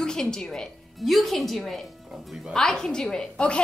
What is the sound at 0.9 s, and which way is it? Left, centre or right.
A woman's voice, centre.